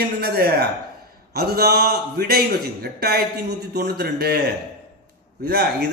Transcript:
என்னது? அதுதான் விடைன்னு வச்சுக்கோங்க. 8192. புரியுதா? இது.